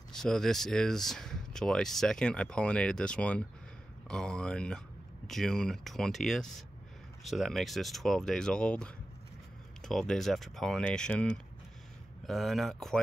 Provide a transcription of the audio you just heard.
So this is July 2nd. I pollinated this one on June 20th. So that makes this 12 days old. 12 days after pollination. Not quite.